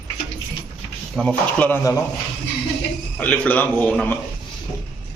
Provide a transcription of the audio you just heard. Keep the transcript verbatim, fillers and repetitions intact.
நம்ம ஃபர்ஸ்ட் ஃப்ளோராக இருந்தாலும் லிஃப்ட்டில் தான் போவோம் நம்ம.